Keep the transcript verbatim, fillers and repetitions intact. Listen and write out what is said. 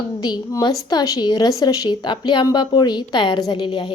अगदी मस्त अशी रसरशीत आपली आंबा पोळी तयार झालेली आहे.